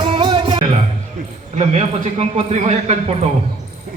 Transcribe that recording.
એટલે મેં પછી કંકોત્રીમાં એક જ ફોટો.